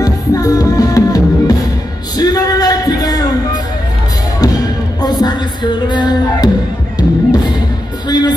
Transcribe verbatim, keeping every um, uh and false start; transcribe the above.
She never let you down. Oh, Sandy's girl around. Clean.